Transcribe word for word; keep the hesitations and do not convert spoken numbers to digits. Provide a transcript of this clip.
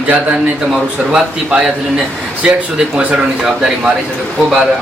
જાતા નહીં. તમારું શરૂઆતથી પાયાથી લઈને સેટ સુધી પહોંચાડવાની જવાબદારી મારી છે. તો ખૂબ.